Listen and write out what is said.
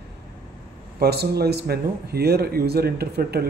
Personalized menu. Here user interface